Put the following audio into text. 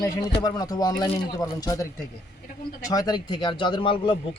এসে নিতে পারবেন অথবা অনলাইনে নিতে পারবেন 6 তারিখ থেকে, 6 তারিখ থেকে। আর যাদের মালগুলো বুকিং।